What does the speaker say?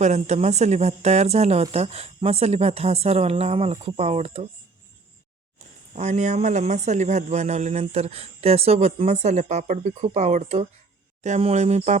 पर्यंत मसाले भात तयार झाला होता. मसाले भात हा सर्वांना आम्हाला खूप आवडतो आणि आम्हाला मसाले भात बनवल्यानंतर त्यासोबत मसाले पापड बी खूप आवडतो. त्यामुळे मी.